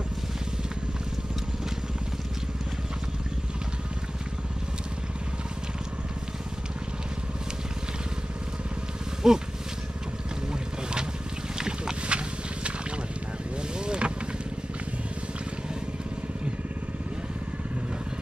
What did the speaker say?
អូ អូនេះត្រីឡើង។ អូយឡើងលឿនអូយ។